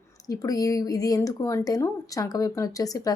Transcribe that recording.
ఇప్పుడు ఇది ఎందుకు అంటేను చంక వైపున వచ్చేసి ప్లస్.